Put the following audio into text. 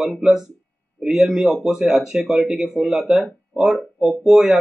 OnePlus, Realme, Oppo से अच्छे quality के फ़ोन लाता है और ओप्पो या।